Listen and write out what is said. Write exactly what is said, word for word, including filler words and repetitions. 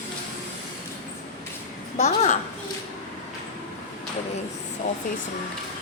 ബാ. Office room.